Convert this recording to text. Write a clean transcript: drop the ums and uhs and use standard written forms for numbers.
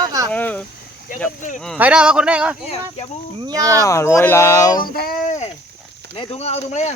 เออ ใครได้วะคนแรกวะ ว้ารวยแล้ว ของแท้ในถุงเอาถุงอะไรอะ